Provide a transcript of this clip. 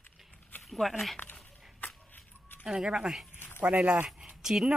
Quả này. Đây này các bạn này. Quả này là chín.